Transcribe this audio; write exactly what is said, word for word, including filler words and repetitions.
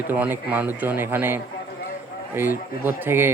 অনেক মানুষজন এখানে এই উপর থেকে।